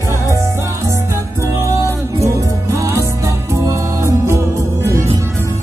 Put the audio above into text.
¿Hasta cuándo? ¿Hasta cuándo?